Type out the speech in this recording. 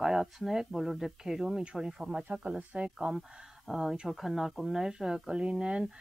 կայացնեք, բոլոր դեպքերում ինչ որ ինֆորմացիա կլսեք կամ ինչ որ քննարկումներ կլինեն։